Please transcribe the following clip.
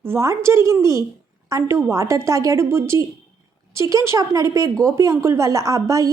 What జరిగింది అంటూ water తాగాడు బుజ్జి. చికెన్ షాప్ నడిపే గోపి అంకుల్ వాళ్ళ అబ్బాయి.